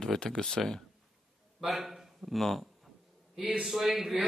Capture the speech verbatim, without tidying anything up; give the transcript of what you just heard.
Адвайта Госай. Но